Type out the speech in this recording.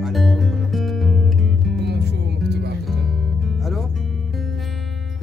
شو مكتوب على الخشب؟ الو.